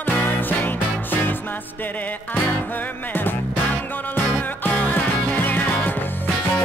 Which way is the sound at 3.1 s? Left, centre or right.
Left.